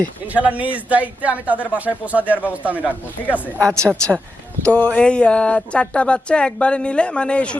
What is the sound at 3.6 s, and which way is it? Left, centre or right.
Speech, centre.